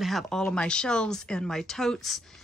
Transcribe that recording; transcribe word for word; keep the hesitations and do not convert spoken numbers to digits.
I have all of my shelves and my totes.